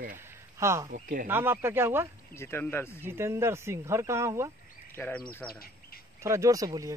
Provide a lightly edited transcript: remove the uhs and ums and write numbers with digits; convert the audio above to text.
हाँ, ओके। नाम आपका क्या हुआ? जितेंद्र सिंह। जितेंद्र सिंह। घर कहाँ हुआ? केराई मुसारा। थोड़ा जोर से बोलिए।